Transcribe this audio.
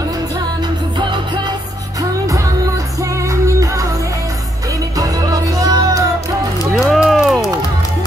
Yo!